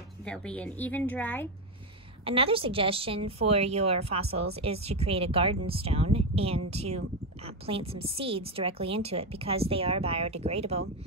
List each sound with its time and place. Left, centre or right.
0.2 s a woman's voice: centre
2.2 s a woman's voice: centre